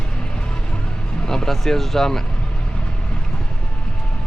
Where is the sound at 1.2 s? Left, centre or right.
Centre.